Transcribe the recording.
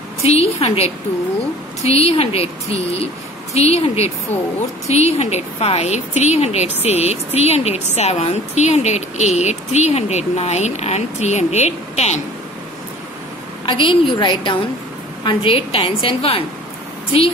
302, 303, 304, 305, 306, 307, 308, 309 and 310. Again you write down 100, tens and 1.